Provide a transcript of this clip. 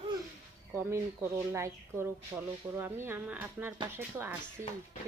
Comment করো, like করো, follow করো। আমি আপনার পাশে তো আছি।